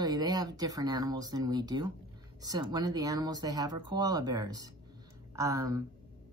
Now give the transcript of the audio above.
They have different animals than we do. So one of the animals they have are koala bears.